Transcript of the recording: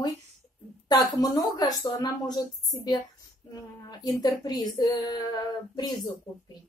Так много, что она может себе интерпризу купить.